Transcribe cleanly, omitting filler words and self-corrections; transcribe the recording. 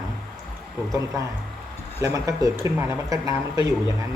ปลูกต้นกล้า แล้วมันก็เกิดขึ้นมาแล้วมันก็น้ำมันก็อยู่อย่างนั้น